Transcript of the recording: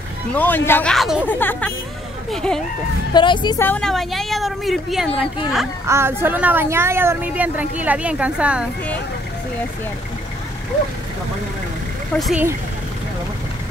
No, enllagado. Pero hoy sí se da una bañada y a dormir bien tranquila. Ah, solo una bañada y a dormir bien tranquila, bien cansada. Sí. Sí, es cierto. Pues sí.